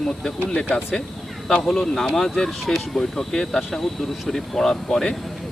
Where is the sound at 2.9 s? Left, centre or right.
Centre.